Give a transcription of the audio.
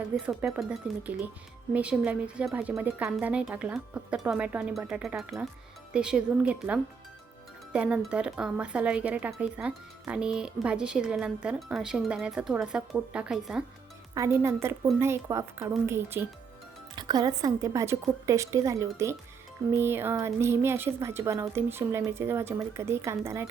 अगदी सोप्या पद्धतीने केली. मी शिमला मिरचीच्या भाजीमध्ये कांदा नाही टाकला, फक्त टोमॅटो आणि बटाटा टाकला, ते शिजवून घेतलं. त्यानंतर मसाला वगैरे टाकायचा आणि भाजी शिजल्यानंतर शेंगदाण्याचा थोडासा कूट टाकायचा आणि नंतर पुन्हा एक वाफ काढून घ्यायची. खरंच सांगते, भाजी खूप टेस्टी झाली होती. मी नेहमी अशीच भाजी बनवते. मी शिमला मिरचीच्या भाजीमध्ये कधीही कांदा नाही.